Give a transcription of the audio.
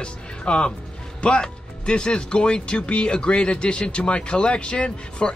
But this is going to be a great addition to my collection for